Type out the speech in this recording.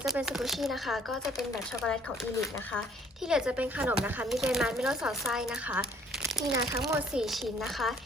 จะเป็นสกุชี่นะคะ ก็จะเป็นแบบช็อกโกแลตของอีลิทนะคะ ที่เหลือจะเป็นขนมนะคะ มีเป็นมาร์ชเมลโล่สอดไส้นะคะ นี่นะทั้งหมด 4 ชิ้นนะคะ